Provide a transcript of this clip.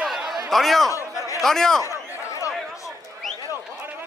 Antonio, Antonio.